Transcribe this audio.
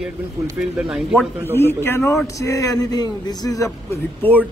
Had been fulfilled the 90% of What he the cannot say anything. This is a report.